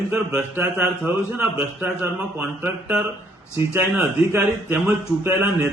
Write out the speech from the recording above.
ભયંકર ભ્રષ્ટાચાર થયો છે અને આ ભ્રષ્ટાચારમાં કોન્ટ્રાક્ટર, સિંચાઈના અધિકારી તેમજ ચૂંટાયેલા નેતા.